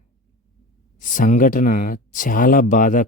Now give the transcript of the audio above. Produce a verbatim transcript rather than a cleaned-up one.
సంఘటన చాలా బాధ.